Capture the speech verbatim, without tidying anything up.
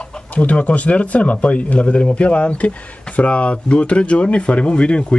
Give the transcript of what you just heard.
Ultima considerazione, ma poi la vedremo più avanti, fra due o tre giorni faremo un video in cui